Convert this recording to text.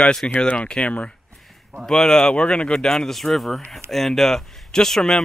Guys can hear that on camera. But we're gonna go down to this river, and just remember.